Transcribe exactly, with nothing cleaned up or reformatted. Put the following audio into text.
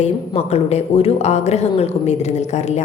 മക്കളുടെ ഒരു ആഗ്രഹങ്ങൾക്കും എതിര് നിൽക്കാറില്ല.